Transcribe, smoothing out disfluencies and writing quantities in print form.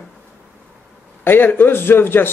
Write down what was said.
Əgər öz zövcəsi.